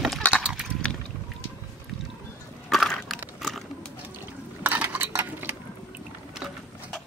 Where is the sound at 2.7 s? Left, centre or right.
Centre.